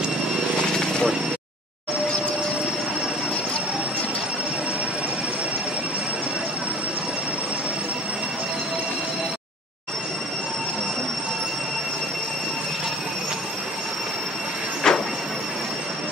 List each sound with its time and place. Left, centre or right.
14.8 s train: centre